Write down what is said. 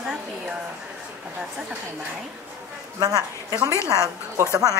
Giác thì và rất là thoải mái. Vâng ạ. Thế không biết là cuộc sống hàng ngày.